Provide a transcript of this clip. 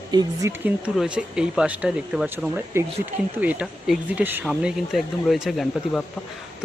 Exit কিন্তু রয়েছে এই পাশটায়, দেখতে পাচ্ছ তোমরা। এক্সিট কিন্তু এটা, এক্সিটের সামনেই কিন্তু একদম রয়েছে গণপতি বাপ্পা। তো।